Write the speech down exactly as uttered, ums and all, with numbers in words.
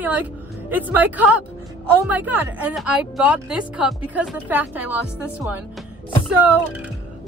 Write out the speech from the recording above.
Like, it's my cup. Oh my god. And I bought this cup because the fact I lost this one. So.